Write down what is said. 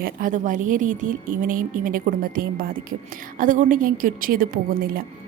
അത് വലിയ രീതിയിൽ ഇവനെയും ഇവന്റെ കുടുംബത്തെയും ബാധിക്കും. അതുകൊണ്ട് ഞാൻ ക്വിറ്റ് ചെയ്ത് പോകുന്നില്ല.